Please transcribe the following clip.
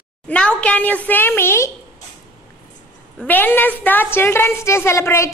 Now can you say me, when is the Children's Day celebrated?